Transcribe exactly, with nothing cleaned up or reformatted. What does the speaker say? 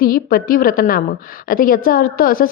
पतिव्रत नाम. आता याचा अर्थ असा.